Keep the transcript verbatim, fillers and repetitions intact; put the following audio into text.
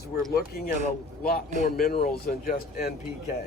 We're looking at a lot more minerals than just N P K.